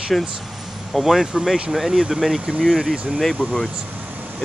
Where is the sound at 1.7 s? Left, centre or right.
Centre.